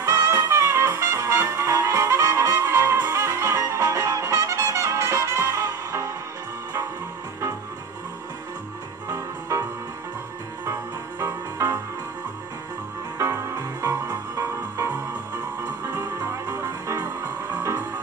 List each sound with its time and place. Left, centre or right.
0.0 s music: right
9.1 s music: right
13.2 s music: right